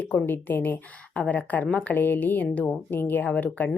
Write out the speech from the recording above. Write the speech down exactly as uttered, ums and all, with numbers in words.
ಕೊಂಡಿದ್ದೇನೆ. ಅವರ ಕರ್ಮ ಕಳೆಯಲಿ ಎಂದು ನಿಂಗೆ ಅವರು ಕಣ್ಣು.